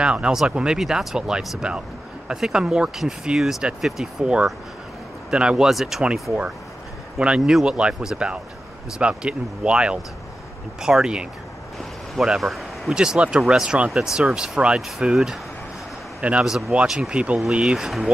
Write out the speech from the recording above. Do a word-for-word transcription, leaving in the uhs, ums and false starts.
Out. And I was like, well, maybe that's what life's about. I think I'm more confused at fifty-four than I was at twenty-four, when I knew what life was about. It was about getting wild and partying, whatever. We just left a restaurant that serves fried food, and I was watching people leave and